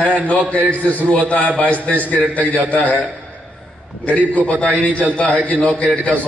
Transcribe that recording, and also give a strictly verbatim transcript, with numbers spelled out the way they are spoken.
है, नौ कैरेट से शुरू होता है, बाईस तेईस कैरेट तक जाता है। गरीब को पता ही नहीं चलता है कि नौ कैरेट का।